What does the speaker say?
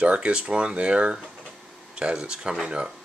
Darkest one there as it's coming up.